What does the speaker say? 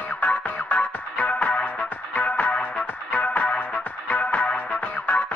(no speech)